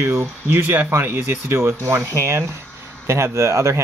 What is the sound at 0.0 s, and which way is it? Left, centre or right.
Speech, right.